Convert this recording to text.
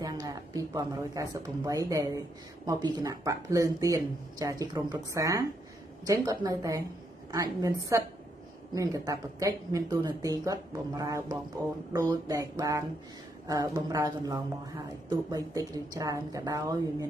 ទាំង2198ដែលមកពីគណៈបកភ្លើងទៀនចាជាក្រុមប្រឹក្សាអញ្ចឹងគាត់នៅតែអាចមានសិទ្ធិមានកាតព្វកិច្ចមានតួនាទីគាត់បម្រើបងប្អូនដូចដែលបានបម្រើកន្លងមកហើយទោះបីតិចឬច្រើនក៏ដោយវាមាន។